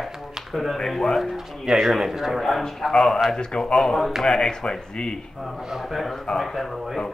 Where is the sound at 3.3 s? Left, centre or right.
Left.